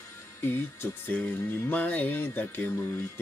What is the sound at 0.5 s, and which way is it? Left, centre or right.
Speech, left.